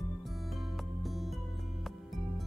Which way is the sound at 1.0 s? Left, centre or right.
Centre.